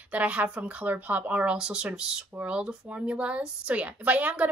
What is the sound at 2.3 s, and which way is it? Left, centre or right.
A woman's voice, right.